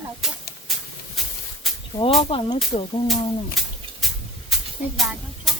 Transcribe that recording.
Ủa, còn mới sửa cho nó nè.